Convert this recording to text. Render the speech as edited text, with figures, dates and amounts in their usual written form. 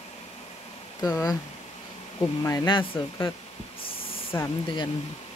ตัว กลุ่มใหม่ล่าสุดก็3 เดือน